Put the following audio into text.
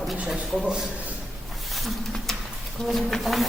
Мішевського. Колеги, питання?